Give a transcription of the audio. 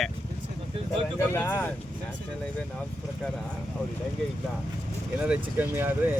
ಹಂಗಲ್ಲ, national highway norms ಪ್ರಕಾರ ಅವ್ರು ಇಡಂಗೆ ಇಲ್ಲ. ಏನಾದ್ರು ಹೆಚ್ಚು ಕಮ್ಮಿ ಆದರೆ.